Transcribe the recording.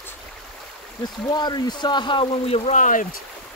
This water, you saw how when we arrived,